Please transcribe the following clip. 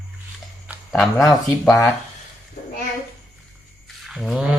ตำลาว10 บาท แม่น อื